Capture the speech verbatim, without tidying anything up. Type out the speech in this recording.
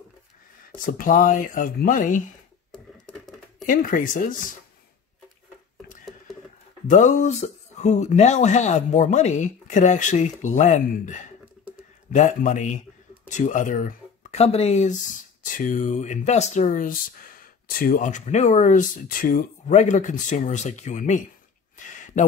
Supply of money increases, those who now have more money could actually lend that money to other companies, to investors, to entrepreneurs, to regular consumers like you and me. Now,